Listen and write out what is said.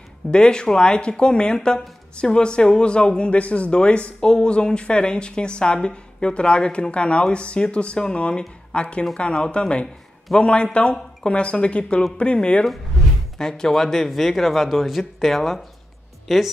Deixa o like, comenta se você usa algum desses dois ou usa um diferente, quem sabe eu trago aqui no canal e cito o seu nome aqui no canal também. Vamos lá então, começando aqui pelo primeiro, né, que é o ADV gravador de tela.